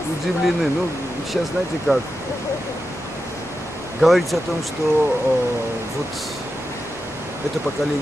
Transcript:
Удивлены. Ну, сейчас, знаете как, говорить о том, что вот это поколение.